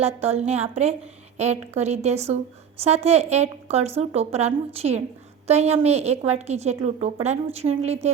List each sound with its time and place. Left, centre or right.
0.0 s a woman's voice: right